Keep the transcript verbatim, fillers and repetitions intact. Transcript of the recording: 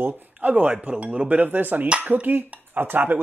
I'll go ahead and put a little bit of this on each cookie. I'll top it with